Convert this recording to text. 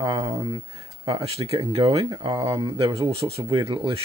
Actually getting going. There was all sorts of weird little issues.